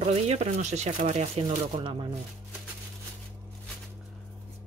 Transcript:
Rodillo, pero no sé si acabaré haciéndolo con la mano.